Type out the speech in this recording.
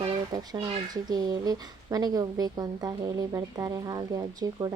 ಕಳೆದ ತಕ್ಷಣ ಅಜ್ಜಿಗೆ ಹೇಳಿ ಮನೆಗೆ ಹೋಗಬೇಕು ಅಂತ ಹೇಳಿ ಬರ್ತಾರೆ. ಹಾಗೆ ಅಜ್ಜಿ ಕೂಡ.